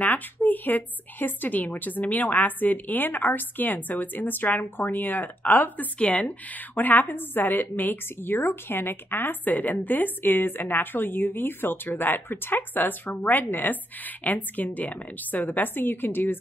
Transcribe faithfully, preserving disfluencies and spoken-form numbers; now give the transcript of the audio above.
Naturally hits histidine, which is an amino acid in our skin. So it's in the stratum cornea of the skin. What happens is that it makes urocanic acid, and this is a natural U V filter that protects us from redness and skin damage. So the best thing you can do is